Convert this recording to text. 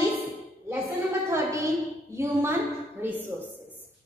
Lesson number 13, Human Resources.